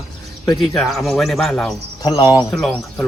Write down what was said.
เพื่อที่จะเอามาไว้ในบ้านเรา ทดลอง ทดลองครับทด